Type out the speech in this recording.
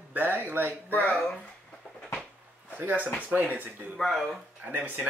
Bag like bro. So you got some explaining to do. Bro. I never seen.